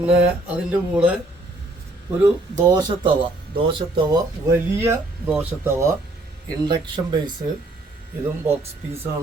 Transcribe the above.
പിന്നെ അതിന്റെ കൂടെ ഒരു ദോശത്തവ, വലിയ ദോശത്തവ, ഇൻഡക്ഷൻ ബേസ്, ഇതും ബോക്സ് പീസാണ്.